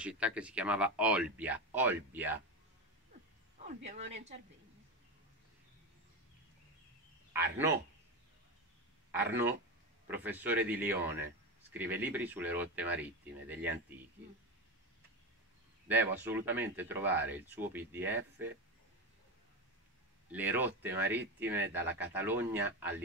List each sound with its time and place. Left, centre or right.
0.0 s speech: centre
3.9 s a woman's voice: centre
7.3 s speech: centre
9.1 s speech: centre
15.9 s speech: centre
20.2 s speech: centre